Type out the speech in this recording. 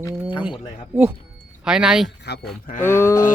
ทั้งหมดเลยครับ อู้ภายใน ครับผม เออ